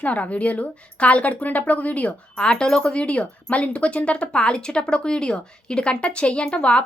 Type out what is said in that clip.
రా వీడియోలు. కాలు కడుక్కునేటప్పుడు ఒక వీడియో, ఆటోలో ఒక వీడియో, మళ్ళీ ఇంటికి వచ్చిన తర్వాత పాలు ఇచ్చేటప్పుడు ఒక వీడియో. ఇటుకంట చెయ్యి అంటే వాపు.